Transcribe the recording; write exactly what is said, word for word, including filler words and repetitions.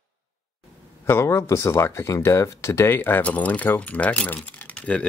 Hello world, this is Lockpicking Dev. Today I have a Milenco Magnum. It